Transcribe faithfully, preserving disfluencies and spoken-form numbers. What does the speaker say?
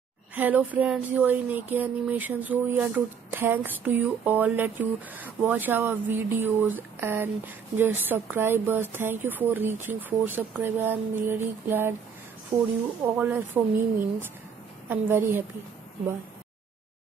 Hello friends, you are in A K Animation. So we want to thanks to you all that you watch our videos and just subscribe us. Thank you for reaching four subscribers. I'm really glad for you all, and for me means I'm very happy. Bye.